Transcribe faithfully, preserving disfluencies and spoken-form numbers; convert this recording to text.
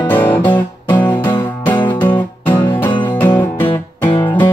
(no speech)